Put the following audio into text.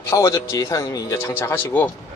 파워 접지 사장님이 이제 장착하시고.